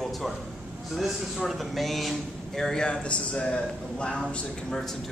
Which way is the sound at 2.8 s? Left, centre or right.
Left.